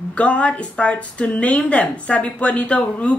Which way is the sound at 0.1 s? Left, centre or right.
Centre.